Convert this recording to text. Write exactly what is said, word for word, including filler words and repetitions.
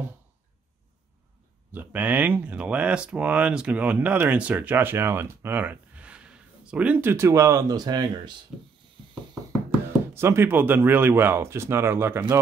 Is a bang. And the last one is gonna be, oh, another insert, Josh Allen. All right. So we didn't do too well on those hangers. No. Some people have done really well, just not our luck on those.